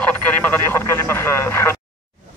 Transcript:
ياخذ كلمة، غادي ياخذ كلمة في.